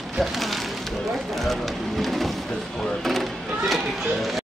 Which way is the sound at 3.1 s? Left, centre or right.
Centre.